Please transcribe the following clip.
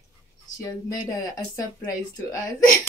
She has made a surprise to us.